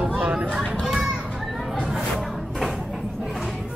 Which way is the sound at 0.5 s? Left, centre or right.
Centre.